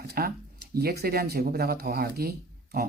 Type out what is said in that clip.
자, 2x에 대한 제곱에다가 더하기.